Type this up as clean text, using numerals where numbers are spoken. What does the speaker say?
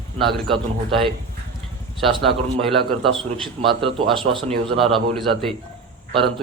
नागरिकातून होत आहे. शासनाकडून महिलाकरता सुरक्षित मातृत्व आश्वासन योजना राबवली जाते, परंतु.